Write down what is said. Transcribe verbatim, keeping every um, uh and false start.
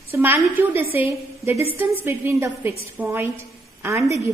So magnitude, they say the distance between the fixed point and the given.